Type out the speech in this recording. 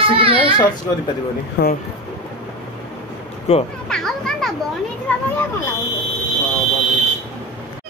Search କରିପାରିବନି। ହଁ, କୁହ। ତାଙ୍କ ଦୋକାନଟା ବନ୍ଦ ହେଇଥିବା ଭଳିଆ କଣ ଲାଗୁଛି? ହଁ, ବନ୍ଦ ହେଇଛି।